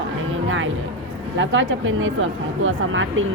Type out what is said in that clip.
ได้ง่าย ๆ เลย แล้วก็จะเป็นในส่วนของตัว SmartThings.